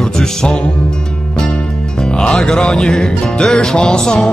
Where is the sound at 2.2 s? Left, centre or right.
Centre.